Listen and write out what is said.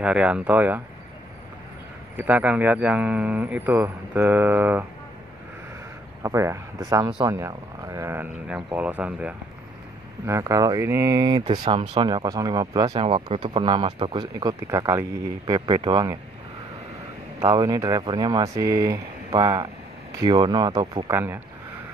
Haryanto ya. Kita akan lihat yang itu the apa ya, The Samson ya, yang polosan itu ya. Nah, kalau ini The Samson ya 015 yang waktu itu pernah Mas Bagus ikut 3 kali PP doang ya. Tahu ini drivernya masih Pak Giono atau bukan ya.